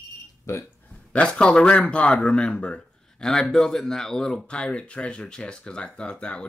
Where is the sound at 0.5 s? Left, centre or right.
Left.